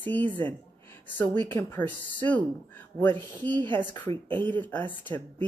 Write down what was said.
Season so we can pursue what he has created us to be.